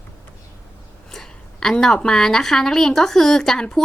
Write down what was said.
อันต่อมานะคะนักเรียนก็คือการพูด